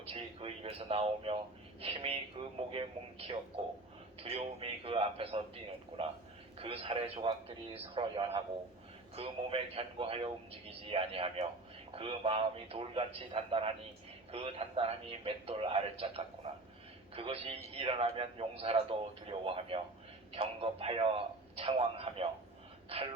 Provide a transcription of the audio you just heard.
그 입에서 나오며 힘이 그 목에 뭉키었고 두려움이 그 앞에서 뛰는구나. 그 살의 조각들이 서로 연하고 그 몸에 견고하여 움직이지 아니하며 그 마음이 돌같이 단단하니 그 단단함이 맷돌 아랫짝 같구나. 그것이 일어나면 용사라도 두려워하며 경겁하여 창왕하며 칼로.